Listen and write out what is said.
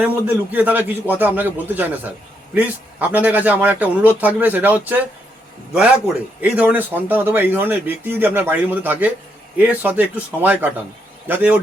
মধ্যে লুকিয়ে থাকা কিছু কথা আপনাকে বলতে চাই না স্যার। প্লিজ আপনাদের কাছে আমার একটা অনুরোধ থাকবে, সেটা হচ্ছে দয়া করে এই ধরনের সন্তান অথবা এই ধরনের ব্যক্তি যদি আপনার বাড়ির মধ্যে থাকে, এর সাথে একটু সময় কাটান, যাতে ও।